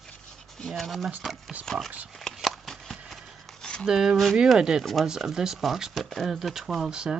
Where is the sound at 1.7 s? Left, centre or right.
Centre.